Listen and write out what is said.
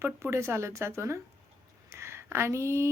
पुढे चालत जातो ना. आणि.